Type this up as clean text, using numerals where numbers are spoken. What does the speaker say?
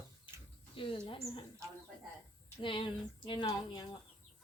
จืดแล้วนะฮะ เอาไปใส่ ในน้องเอียงวะ